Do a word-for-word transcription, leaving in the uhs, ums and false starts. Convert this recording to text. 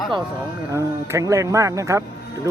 เก้าสองเนี่ย เอ่อแข็งแรงมากนะครับ